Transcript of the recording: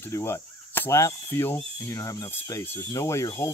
To do what? Slap, feel, and you don't have enough space. There's no way your whole